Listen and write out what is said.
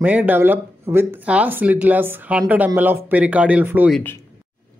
May develop with as little as 100 ml of pericardial fluid.